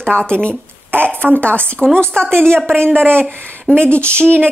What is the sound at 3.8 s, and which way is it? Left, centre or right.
Speech, left.